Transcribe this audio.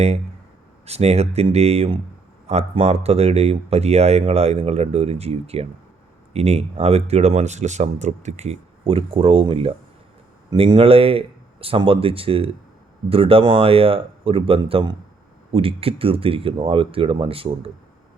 സ്നേഹത്തിന്റെയും ആത്മാർത്ഥതയുടെയും പര്യായങ്ങളായി നിങ്ങൾ രണ്ടുപേരും ജീവിക്കുകയാണ്. ഇനി ആ വ്യക്തിയുടെ മനസ്സിലെ സംതൃപ്തിക്ക് ഒരു കുറവുമില്ല. നിങ്ങളെ സംബന്ധിച്ച് ദൃഢമായ ഒരു ബന്ധം ഉരുക്കി തീർത്തിരിക്കുന്നു ആ വ്യക്തിയുടെ മനസ്സുകൊണ്ട്.